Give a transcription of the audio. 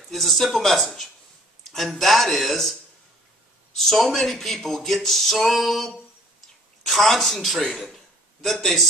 Is a simple message, and that is, so many people get so concentrated that they